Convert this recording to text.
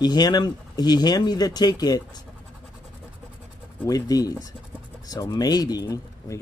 He hand me the ticket with these. So maybe we